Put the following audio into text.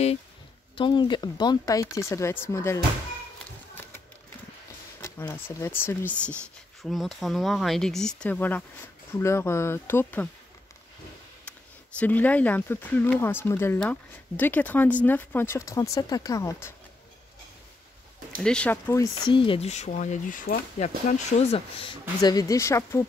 Tong bande pailletée, ça doit être ce modèle-là. Voilà, ça doit être celui-ci. Je vous le montre en noir, hein. Il existe, voilà, couleur taupe. Celui-là, il est un peu plus lourd, hein, ce modèle-là. 2,99, pointure 37 à 40. Les chapeaux ici, il y a du choix, hein, il y a du choix, il y a plein de choses. Vous avez des chapeaux.